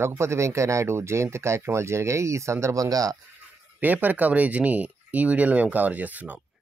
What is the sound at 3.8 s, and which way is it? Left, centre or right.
Speech, right.